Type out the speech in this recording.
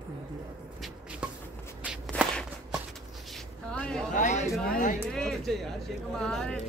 बहुत अच्छे यार।